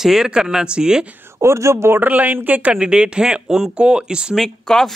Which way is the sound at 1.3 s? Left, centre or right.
Right.